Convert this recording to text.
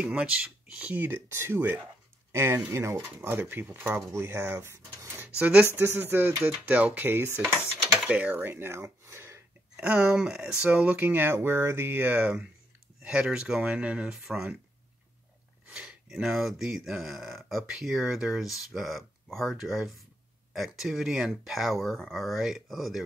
Much heed to it, and you know, other people probably have. So this is the Dell case. It's bare right now. So looking at where the headers go in the front, you know, the up here there's hard drive activity and power. All right. Oh, there.